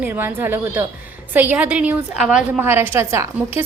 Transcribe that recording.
निर्माण झालं होतं. सह्याद्री न्यूज, आवाज महाराष्ट्राचा. मुख्य.